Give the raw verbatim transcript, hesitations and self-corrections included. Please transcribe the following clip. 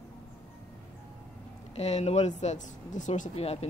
And what is that the source of your happiness?